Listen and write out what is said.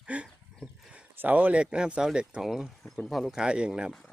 เสาเหล็กนะครับ เสาเหล็กของคุณพ่อลูกค้าเองนะครับ